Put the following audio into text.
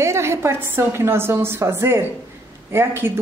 A primeira repartição que nós vamos fazer é aqui do